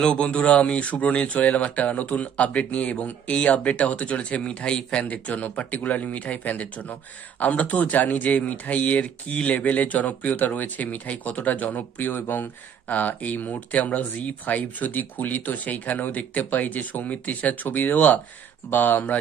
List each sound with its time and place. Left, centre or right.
0.0 s speech: centre
5.0 s a man's voice: left